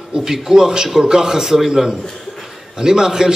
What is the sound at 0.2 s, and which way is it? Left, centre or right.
A man's voice, centre.